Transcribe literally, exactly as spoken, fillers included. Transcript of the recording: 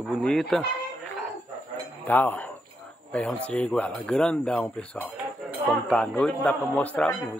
Bonita. Tá, ó. Feijão de trigo ela, grandão, pessoal. Como tá à noite, dá pra mostrar muito.